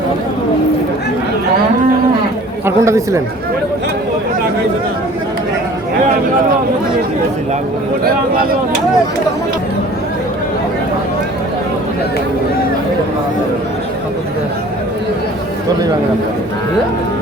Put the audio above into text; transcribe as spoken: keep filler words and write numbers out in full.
আর কোনটা দিছিলেন? চল্লিশ ভাঙে।